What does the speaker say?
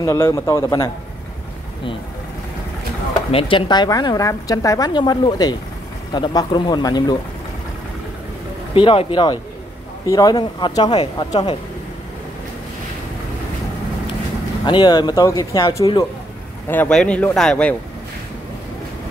នៅលើម៉ូតូតែប៉ុណ្ណឹងមិនចិនតៃវ៉ាន់ណាចិនតៃវ៉ាន់ខ្ញុំអត់លក់ទេតែរបស់ក្រុមហ៊ុនបានខ្ញុំលក់200 200 200ហ្នឹងអត់ចុះទេអត់ចុះទេអានេះម៉ូតូគេផ្ញើជួយលក់ហើយវេវនេះលក់ដែរវេវ។